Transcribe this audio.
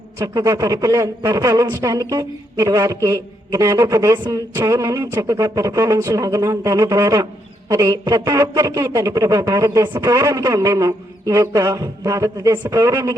చక్కగా పరిపాలించడానికి మీరు వారికి జ్ఞానోపదేశం చేయమని, చక్కగా పరిపాలించలాగిన దాని ద్వారా మరి ప్రతి ఒక్కరికి తండ్రి ప్రభా, భారతదేశ పౌరునిగా మేము ఈ యొక్క భారతదేశ పౌరునిగా.